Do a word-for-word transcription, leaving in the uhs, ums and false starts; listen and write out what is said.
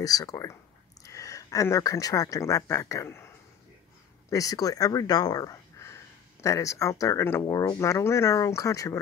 Basically. And they're contracting that back in. Basically, every dollar that is out there in the world, not only in our own country, but